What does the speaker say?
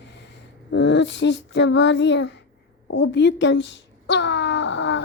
Siz de var ya. O büyük gelmiş. Aa!